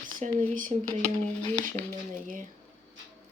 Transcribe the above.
Все, на 8 прийомів їжі в мене є.